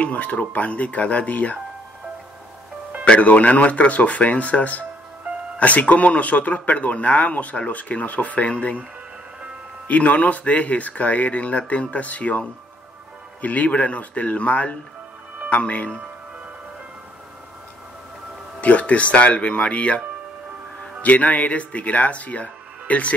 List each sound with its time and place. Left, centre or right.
0.0 s speech: left
3.1 s speech: left
9.8 s speech: left
18.6 s speech: left
21.0 s speech: left